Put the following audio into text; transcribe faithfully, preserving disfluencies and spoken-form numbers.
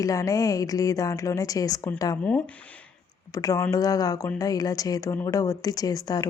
ఇలానే ఇడ్లీ దాంట్లోనే చేసుకుంటాము. ఇప్పుడు రౌండ్గా కాకుండా ఇలా చేతితోని కూడా ఒత్తి చేస్తారు.